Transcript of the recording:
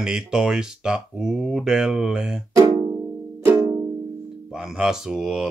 Toista uudelleen. Vanha suo.